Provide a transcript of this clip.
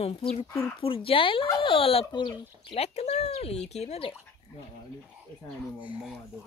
Moom pour jaay la wala pour lekk la? Lii kii na de. Non, waaw, li instant yii nii moom moment de.